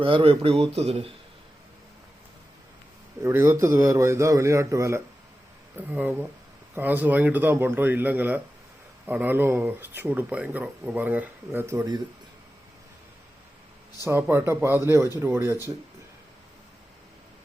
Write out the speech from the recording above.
வேர்வை எப்படி ஊற்றுதுன்னு, இப்படி ஊற்றுது வேர்வை. இதுதான் வெளிநாட்டு வேலை. ஆமாம், காசு வாங்கிட்டு தான் பண்ணுறோம், இல்லைங்கள. ஆனாலும் சூடு பயங்கரம். இங்க பாருங்கள், வேர்த்து வடியுது. சாப்பாட்டை பாதிலே வச்சுட்டு ஓடியாச்சு.